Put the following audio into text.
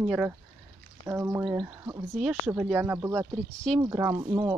Мы взвешивали, она была 37 грамм, но